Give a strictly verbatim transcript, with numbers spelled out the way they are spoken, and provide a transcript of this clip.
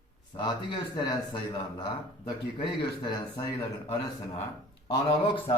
Saati gösteren sayılarla dakikayı gösteren sayıların arasına analog saat.